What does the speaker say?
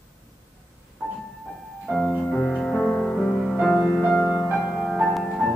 (no speech)